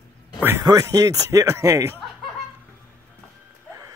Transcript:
What are you doing?